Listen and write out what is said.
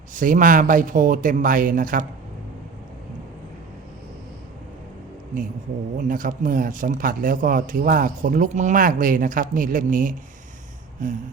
เสมาใบโพเต็มใบนะครับ นี่โอ้โหนะครับ เมื่อสัมผัสแล้วก็ถือว่าขนลุกมาก ๆ เลยนะครับ มีดเล่มนี้